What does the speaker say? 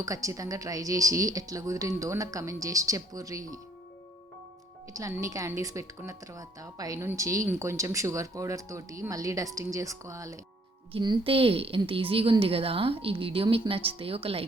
ఖచ్చితంగా ట్రై చేసి ఎట్లా కుదిరిందో నాకు కమెంట్ చేసి చెప్పుర్రి. ఇట్లా అన్ని క్యాండీస్ పెట్టుకున్న తర్వాత పైనుంచి ఇంకొంచెం షుగర్ పౌడర్ తోటి మళ్ళీ డస్టింగ్ చేసుకోవాలి. గింతే, ఎంత ఈజీగా ఉంది కదా. ఈ వీడియో మీకు నచ్చితే ఒక లైక్.